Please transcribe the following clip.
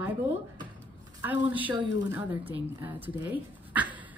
Bible. I want to show you another thing today.